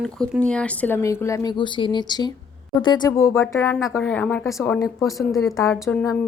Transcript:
খুদ নিয়ে আসছিলাম, এগুলো আমি গুছিয়ে নিচ্ছি। ওদের যে বৌভাতটা রান্না করা হয় আমার কাছে অনেক পছন্দের, তার জন্য আমি।